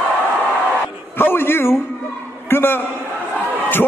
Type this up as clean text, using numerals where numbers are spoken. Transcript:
How are you gonna